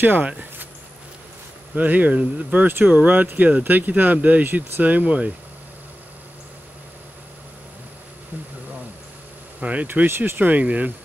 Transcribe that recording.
Shot. Right here, and the first two are right together. Take your time, Dave. Shoot the same way. All right, twist your string then.